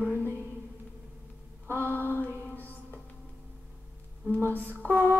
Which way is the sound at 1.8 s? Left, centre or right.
Left.